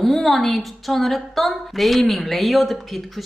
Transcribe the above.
너무 많이 추천을 했던 네이밍 레이어드 핏.